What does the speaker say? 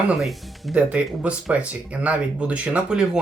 Впевнений, де ти у безпеці, і навіть будучи на полігоні.